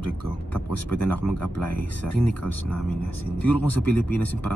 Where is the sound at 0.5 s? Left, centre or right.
Centre.